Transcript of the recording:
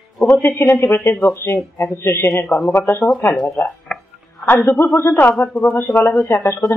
উপস্থিত ছিলেন Tripura chess boxing অ্যাসোসিয়েশনের কর্মকর্তা সহ খেলোয়াড়রা। আজ দুপুর পর্যন্ত আবহাওয়ার পূর্বাভাসে বলা হয়েছে, আকাশ প্রধান।